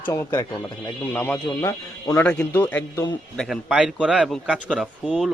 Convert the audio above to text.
চমৎকার একটা ওড়না দেখেন, একদম নামাজি ওড়না। ওড়নাটা কিন্তু একদম দেখেন পায়ের করা এবং কাজ করা, ফুল।